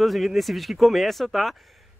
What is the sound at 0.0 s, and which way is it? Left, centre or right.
Speech, centre.